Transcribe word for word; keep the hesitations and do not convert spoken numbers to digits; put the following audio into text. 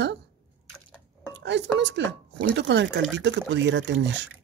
A esta mezcla, junto con el caldito que pudiera tener.